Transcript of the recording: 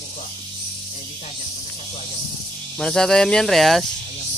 Mana satu ayamnya, Andreas?